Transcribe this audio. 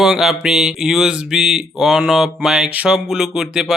এবং আপনি USB on of, mic সবগুলো করতে পারবেন।